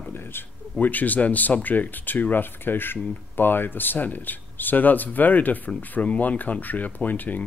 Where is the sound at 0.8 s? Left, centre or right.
Left.